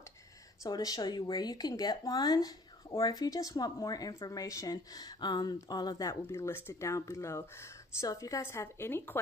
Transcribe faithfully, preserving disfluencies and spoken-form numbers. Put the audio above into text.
So it'll show you where you can get one, or if you just want more information, um, all of that will be listed down below. So if you guys have any questions,